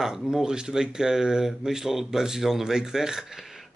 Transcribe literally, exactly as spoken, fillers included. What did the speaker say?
Nou, morgen is de week, eh, meestal blijft hij dan een week weg.